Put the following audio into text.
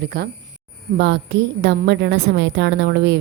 എടുക്കാം. ബാക്കി ദമ്മിടണ സമയത്താണ് നമ്മൾ.